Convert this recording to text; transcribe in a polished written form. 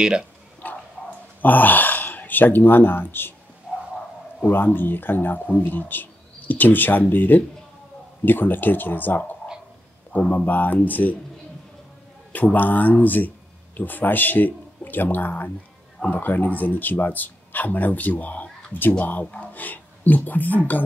Ah, Shaggy mwana wanje, urambwiye kandi nakumvirije. Ikintu ca mbere ndiko ndatekereza ko ngomba mbanze tubanze dufashe urya mwana, umva ko yanagize n'ikibazo, hama nawe vy'iwawe ni ukuvuga.